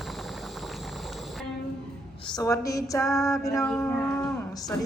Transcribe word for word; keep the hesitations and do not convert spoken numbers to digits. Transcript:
สวัสดีจ้าพี่น้อง สวัสดี